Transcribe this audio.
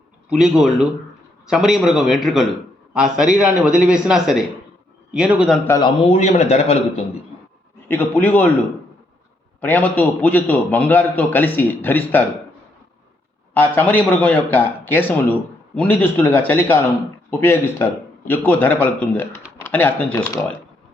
పులిగోళ్ళు, చమరీ మృగం వెంట్రుకలు ఆ శరీరాన్ని వదిలివేసినా సరే ఏనుగు దంతాలు అమూల్యమైన ధర పలుకుతుంది. ఇక పులిగోళ్ళు ప్రేమతో, పూజతో, బంగారుతో కలిసి ధరిస్తారు. ఆ చమరీ మృగం యొక్క కేశములు ఉన్ని దుస్తులుగా చలికాలం ఉపయోగిస్తారు. ఎక్కువ ధర పలుకుతుంది అని అర్థం చేసుకోవాలి.